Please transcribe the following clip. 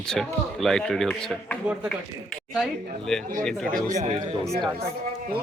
Light ready হচ্ছে। Let's introduce with those guys.